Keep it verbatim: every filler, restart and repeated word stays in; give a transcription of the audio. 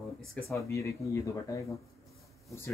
और इसके साथ भी ये देखें, ये दुपट्टा आएगा। उससे।